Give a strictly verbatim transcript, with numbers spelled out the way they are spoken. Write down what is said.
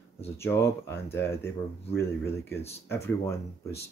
As a job, and uh, they were really, really good. Everyone was.